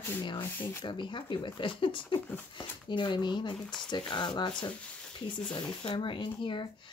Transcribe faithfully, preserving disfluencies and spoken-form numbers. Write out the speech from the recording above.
Mail, I think they'll be happy with it. You know what I mean? I could stick uh, lots of pieces of ephemera in here.